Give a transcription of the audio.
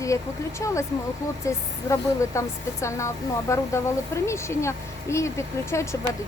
Як виключалась, хлопці зробили там спеціально, ну, оборудували приміщення і підключають, щоб води.